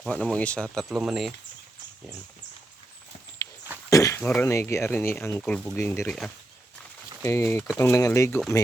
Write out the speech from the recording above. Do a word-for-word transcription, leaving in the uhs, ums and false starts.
Wa na mong isa, tatlo man eh. Yan. Mura na giari ni Uncle Buging diri ah. Kay katong nangaligo may.